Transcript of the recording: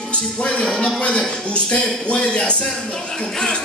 Si puede o no puede, usted puede hacerlo. Con Cristo.